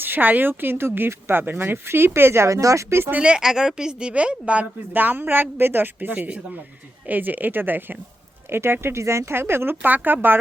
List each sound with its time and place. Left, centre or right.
0.0 s speech: right
3.2 s a woman's voice: centre
4.1 s a woman's voice: right
4.9 s speech: right